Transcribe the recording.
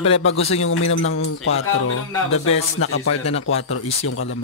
Siyempre, pag gusto nyo uminom ng 4, the best na kapartner ng 4 is yung kalamansi.